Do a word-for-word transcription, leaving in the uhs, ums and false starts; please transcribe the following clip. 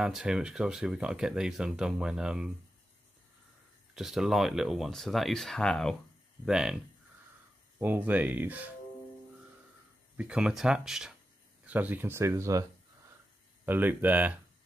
Too much, because obviously we've got to get these undone when um just a light little one. So that is how then all these become attached. So as you can see, there's a, a loop there.